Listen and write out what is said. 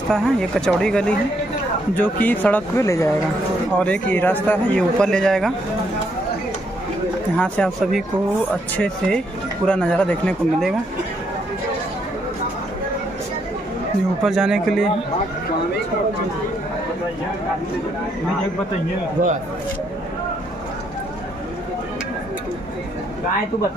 है, ये कचौड़ी गली है जो कि सड़क पे ले जाएगा, और एक ये रास्ता है ये ऊपर ले जाएगा। यहाँ से आप सभी को अच्छे से पूरा नज़ारा देखने को मिलेगा। ये ऊपर जाने के लिए है।